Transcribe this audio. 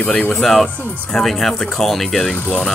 Anybody without having half the colony getting blown up.